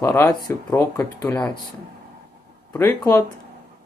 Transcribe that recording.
Декларацію про капітуляцію. Приклад.